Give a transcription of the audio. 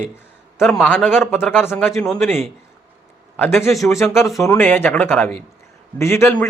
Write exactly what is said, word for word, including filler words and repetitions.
तर महानगर पत्रकार संघाची नोंदणी अध्यक्ष शिवशंकर सोनुने यांच्याकडे करावी. Digital media.